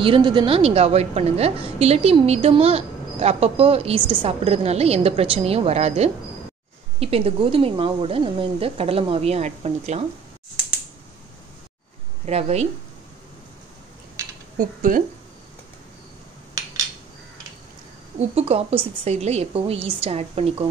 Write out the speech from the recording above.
இருந்ததுன்னா நீங்கள் அவாய்ட் பண்ணுங்கள். இல்லாட்டி மிதமாக அப்பப்போ ஈஸ்ட் சாப்பிட்றதுனால எந்த பிரச்சனையும் வராது. இப்போ இந்த கோதுமை மாவோட நம்ம இந்த கடலை மாவையும் ஆட் பண்ணிக்கலாம். ரவை, உப்பு, உப்புக்கு ஆப்போசிட் சைடில் எப்போவும் ஈஸ்ட்டை ஆட் பண்ணிக்கோங்க.